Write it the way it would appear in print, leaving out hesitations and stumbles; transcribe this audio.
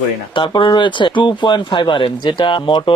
করি না। তারপরে রয়েছে 2.5 RM, যেটা মোটর।